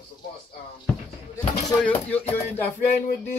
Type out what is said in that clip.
So you interfering with this?